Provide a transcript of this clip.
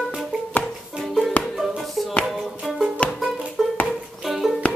And your little soul ain't.